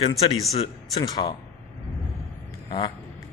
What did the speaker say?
跟这里是正好啊。